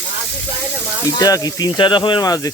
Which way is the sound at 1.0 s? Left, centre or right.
Left.